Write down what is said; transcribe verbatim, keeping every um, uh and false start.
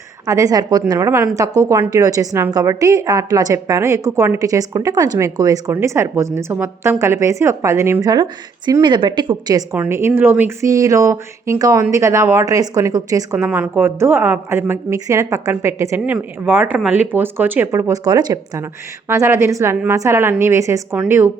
అదే సరిపోతుంది అనమాట. మనం తక్కువ క్వాంటిటీలో చేస్తున్నాం కాబట్టి అట్లా చెప్పాను. ఎక్కువ క్వాంటిటీ చేసుకుంటే కొంచెం ఎక్కువ వేసుకోండి, సరిపోతుంది. సో మొత్తం కలిపేసి ఒక పది నిమిషాలు సిమ్ మీద పెట్టి కుక్ చేసుకోండి. ఇందులో మిక్సీలో ఇంకా ఉంది కదా, వాటర్ వేసుకొని కుక్ చేసుకుందాం అనుకోవద్దు. అది మిక్సీ అనేది పక్కన పెట్టేసండి. నేను వాటర్ మళ్ళీ పోసుకోవచ్చు, ఎప్పుడు పోసుకోవాలో చెప్తాను. మసాలా దినుసులు మసాలాలు అన్నీ వేసేసుకోండి. ఉప్పు.